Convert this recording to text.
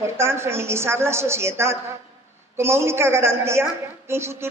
Important feminitzar la societat com a única garantia d'un futur.